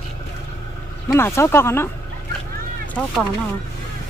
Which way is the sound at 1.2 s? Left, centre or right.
Centre.